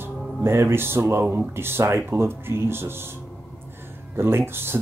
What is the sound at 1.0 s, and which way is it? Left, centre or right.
Speech, right.